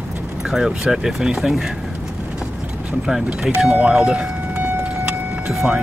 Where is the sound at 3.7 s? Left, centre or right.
Right.